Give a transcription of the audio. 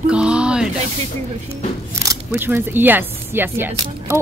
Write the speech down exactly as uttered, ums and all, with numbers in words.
God. Can I trade for your Hoshi? Which one is it? Yes, yes, yes. Oh,